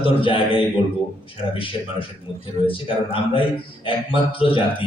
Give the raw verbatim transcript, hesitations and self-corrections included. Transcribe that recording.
জায়গায় বলবো সারা বিশ্বের মানুষের মধ্যে রয়েছে, কারণ আমরাই একমাত্র জাতি।